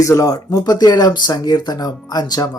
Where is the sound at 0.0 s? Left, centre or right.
Left.